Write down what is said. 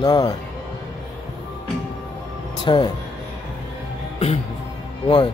9, 10, 1.